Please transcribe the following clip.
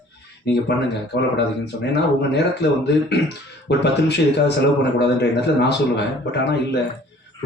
நீங்கள் பண்ணுங்கள், கவலைப்படாதீங்கன்னு சொன்னேன். ஏன்னா உங்கள் நேரத்தில் வந்து ஒரு 10 நிமிஷம் இதுக்காக செலவு பண்ணக்கூடாதுன்ற எண்ணத்தில் நான் சொல்லுவேன். பட் ஆனால் இல்லை.